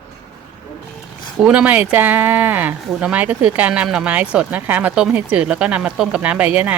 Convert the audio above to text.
อูหน่อไม้จ้า อูหน่อไม้ก็คือการนำหน่อไม้สดนะคะ มาต้มให้จืดแล้วก็นำมาต้มกับน้ำใบยะนาง